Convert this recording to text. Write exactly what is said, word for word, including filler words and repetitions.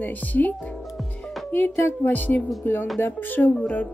Magnesik. I tak właśnie wygląda przeuroczy.